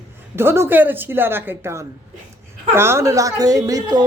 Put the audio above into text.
ধনুকের ছিলা রাখে টান, টান রাখে মৃত।